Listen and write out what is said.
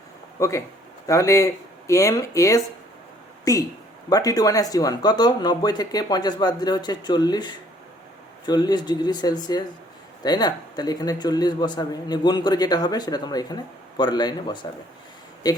ওকে, তাহলে MST বা T2 minus T1 কত? 90 থেকে 50 বাদ দিলে হচ্ছে 40, 40 ডিগ্রি সেলসিয়াস, তাই না? তাহলে এখানে 40 বসাবে, নিয়ে গুণ করে যেটা হবে সেটা তোমরা এখানে পরের লাইনে বসাবে।